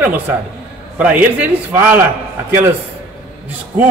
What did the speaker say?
Moçada. Pra eles, eles falam aquelas desculpas.